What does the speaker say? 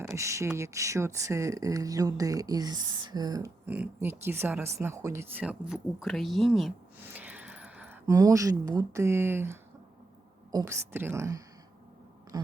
Ще якщо це люди, які зараз знаходяться в Україні, можуть бути обстріли.